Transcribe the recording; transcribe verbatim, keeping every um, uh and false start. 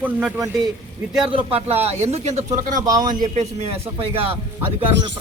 ఉన్నటువంటి విద్యార్థుల పట్ల ఎందుకు ఇంత చులకన భావం అని చెప్పేసి మేము ఎస్ఎఫ్ఐగా అధికారులను.